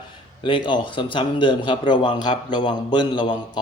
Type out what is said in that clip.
เลขออกซ้ำๆเดิมๆครับ ระวังครับ ระวังเบิ้ลระวัง